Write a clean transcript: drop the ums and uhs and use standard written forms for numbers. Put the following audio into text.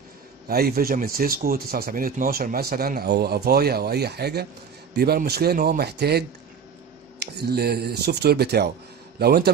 اي version من Cisco 7912 مثلا أو Avaya أو اي حاجة، بيبقى المشكلة ان هو محتاج ال software بتاعه. لو انت.